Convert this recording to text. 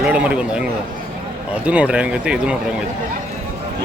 ಒಳ್ಳೊಳ್ಳೆ ಮರಿ ಬಂದ ಹೆಂಗೆ ಅದು ನೋಡ್ರಿ ಹೆಂಗೈತಿ, ಇದು ನೋಡ್ರಿ ಹೆಂಗೈತಿ.